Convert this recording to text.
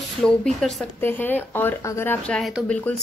Slow भी कर सकते हैं और अगर आप चाहें तो बिल्कुल।